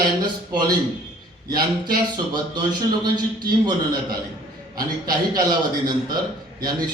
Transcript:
Lioness polling यांच्यासोबत 200 लोकांची team बनवण्यात आली आणि काही कालावधीनंतर यांनी.